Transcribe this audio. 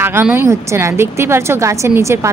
লাগানোই হচ্ছে না। দেখতেই পারছো গাছের নিচের।